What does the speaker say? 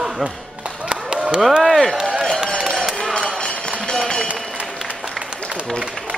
Ja. Hey! Gut.